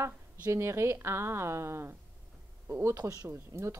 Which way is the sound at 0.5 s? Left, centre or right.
Right.